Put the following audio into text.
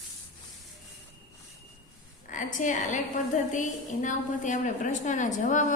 આ છે આલેખ પદ્ધતિ. એના ઉપરથી આપણે પ્રશ્નના જવાબ.